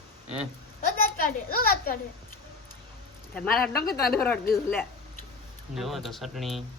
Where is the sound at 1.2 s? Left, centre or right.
Left.